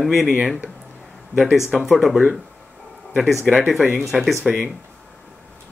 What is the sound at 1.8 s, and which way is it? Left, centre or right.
Speech, centre.